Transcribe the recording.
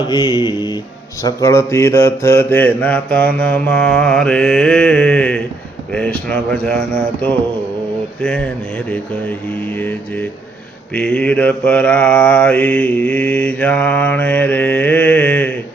લાગી. સકળ તીરથ તેના તન મારે, વૈષ્ણવ જન તો તેને રે કહીએ જે પીડ પરાઈ જાણે રે.